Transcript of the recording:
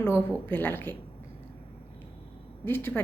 లోపు పిల్లలకి దిష్టి.